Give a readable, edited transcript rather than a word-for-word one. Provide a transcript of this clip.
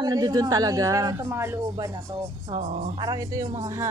Nandoon talaga. Pero itong mga looban na to. Oo. Parang ito yung mga